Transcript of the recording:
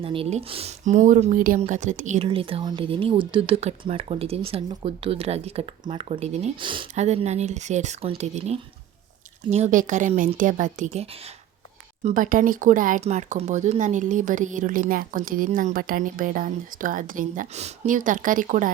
ನಾನಿಲ್ಲಿ 3 ಮೀಡಿಯಮ್ ಗಾತ್ರದ ಈರುಳ್ಳಿ ತೊಗೊಂಡಿದ್ದೀನಿ. ಉದ್ದುದ್ದು ಕಟ್ ಮಾಡ್ಕೊಂಡಿದ್ದೀನಿ, ಸಣ್ಣ ಉದ್ದುದ್ರಾಗಿ ಕಟ್ ಮಾಡ್ಕೊಂಡಿದ್ದೀನಿ. ಅದನ್ನು ನಾನಿಲ್ಲಿ ಸೇರಿಸ್ಕೊತಿದ್ದೀನಿ. ನೀವು ಬೇಕಾದ್ರೆ ಮೆಂತ್ಯ ಬಾತಿಗೆ ಬಟಾಣಿ ಕೂಡ ಆ್ಯಡ್ ಮಾಡ್ಕೊಬೋದು. ನಾನಿಲ್ಲಿ ಬರೀ ಈರುಳ್ಳಿನೇ ಹಾಕ್ಕೊತಿದ್ದೀನಿ, ನಂಗೆ ಬಟಾಣಿ ಬೇಡ ಅನ್ನಿಸ್ತು. ಆದ್ದರಿಂದ ನೀವು ತರಕಾರಿ ಕೂಡ.